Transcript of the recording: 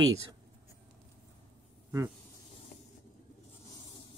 Squeeze.